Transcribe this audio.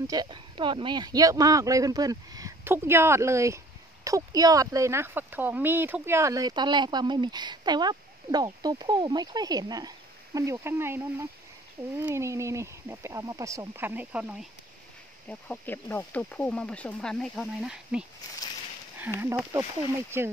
จะรอดไหมอะเยอะมากเลยเพื่อนๆ ทุกยอดเลย ทุกยอดเลยนะ ฟักทองมีทุกยอดเลย ตอนแรกว่าไม่มี แต่ว่าดอกตัวผู้ไม่ค่อยเห็นอะมันอยู่ข้างในนู้นมั้งเอ้ยนี่นี่นี่เดี๋ยวไปเอามาผสมพันธุ์ให้เขาหน่อย เดี๋ยวเขาเก็บดอกตัวผู้มาผสมพันธุ์ให้เขาหน่อยนะ นี่ หาดอกตัวผู้ไม่เจอ